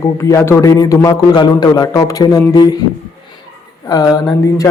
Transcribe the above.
या जोडीने धुमाकूळ घालून ठेवला. टॉपचे नंदींच्या.